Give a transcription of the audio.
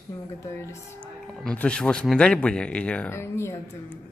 К нему готовились. Ну, то есть у вас медали были или? Нет.